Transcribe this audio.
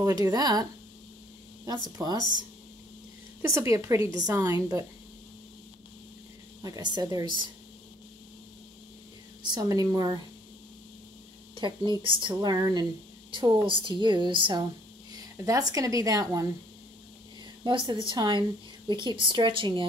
To do that. That's a plus. This will be a pretty design, but like I said, there's so many more techniques to learn and tools to use, so that's going to be that one. Most of the time we keep stretching it.